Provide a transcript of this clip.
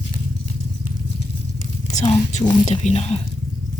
สองจูมจ้ะพี่น้อง